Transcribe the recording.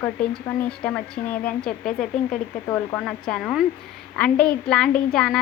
కొట్టించుకొని ఇష్టం వచ్చినది అని చెప్పేసి అయితే ఇక్కడికి తోలుకొని వచ్చాను. అంటే ఇట్లాంటివి చాలా.